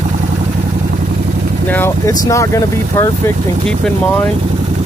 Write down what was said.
Now, it's not going to be perfect, and keep in mind,